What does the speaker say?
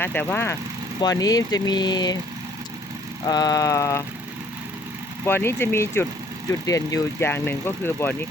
แต่ว่าบ่อนี้จะมี จุดเด่นอยู่อย่างหนึ่งก็คือบ่อนี้